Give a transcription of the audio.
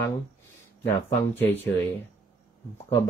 งนะ ฟังเฉยๆ ก็